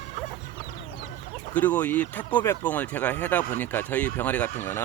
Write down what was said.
그리고 이 태포백봉을 제가 해다 보니까 저희 병아리 같은 경우는